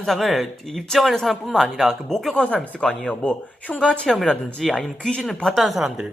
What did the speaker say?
현상을 입증하는 사람뿐만 아니라 그 목격한 사람 있을 거 아니에요. 뭐 흉가 체험이라든지 아니면 귀신을 봤다는 사람들.